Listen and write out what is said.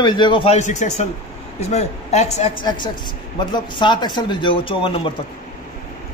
मिल जाएगा 5 6 XL, इसमें XXXX मतलब 7 XL मिल जाएगा 54 नंबर तक।